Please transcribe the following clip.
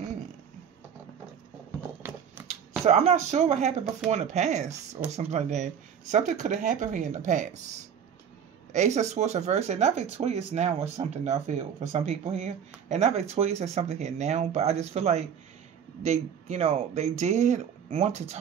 So I'm not sure what happened before in the past or something like that. Something could have happened here in the past. Ace of Swords reversed. They're not victorious now or something, I feel, for some people here. They're not victorious at something here now, but I just feel like they, you know, they did want to talk.